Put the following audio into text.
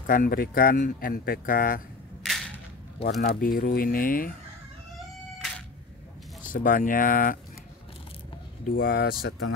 Akan berikan NPK warna biru ini sebanyak 2,5